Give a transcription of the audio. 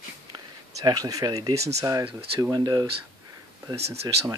It's actually fairly decent size with two windows, but since there's so much